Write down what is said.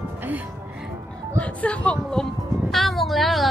เสื้อพองลม5 โมงแล้วเรา